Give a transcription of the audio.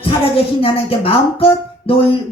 살아계신 하나님께 마음껏.